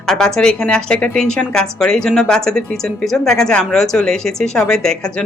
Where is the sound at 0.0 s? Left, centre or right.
Centre.